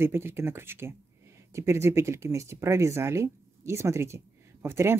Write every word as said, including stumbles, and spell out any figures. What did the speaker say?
Две петельки на крючке. Теперь две петельки вместе провязали. И смотрите, повторяем.